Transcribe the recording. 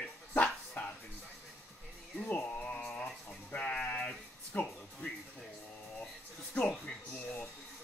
That's happened. Ooh, I'm back. Let's go, people. Let's go, people.